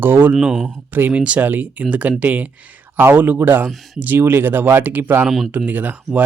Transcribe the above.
గోవులను ప్రేమించాలి. ఎందుకంటే ఆవులు కూడా జీవులే కదా, వాటికి ప్రాణం ఉంటుంది కదా.